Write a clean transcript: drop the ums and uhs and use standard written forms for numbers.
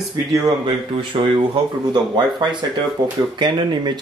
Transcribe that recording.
This video I'm going to show you how to do the Wi-Fi setup of your Canon image.